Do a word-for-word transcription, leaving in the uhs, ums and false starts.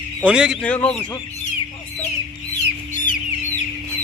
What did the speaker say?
O niye gitmiyor? Ne olmuş bu?